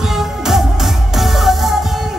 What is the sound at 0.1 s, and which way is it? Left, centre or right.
Music, centre.